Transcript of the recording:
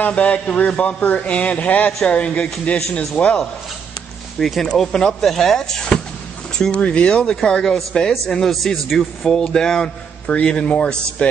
On back, the rear bumper and hatch are in good condition as well. We can open up the hatch to reveal the cargo space, and those seats do fold down for even more space.